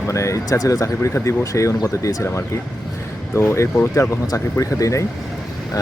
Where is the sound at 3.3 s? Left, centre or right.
Left.